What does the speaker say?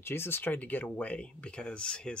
Jesus tried to get away because his